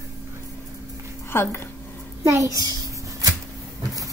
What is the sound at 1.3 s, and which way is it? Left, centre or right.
Speech, left.